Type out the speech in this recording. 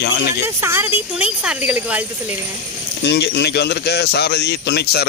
இன்னைக்கு சாரதி துணை சாரதிகளுக்கு வாழ்த்து சொல்லிருங்க. இங்கே இன்னைக்கு வந்திருக்க சாரதி துணை சாரதி.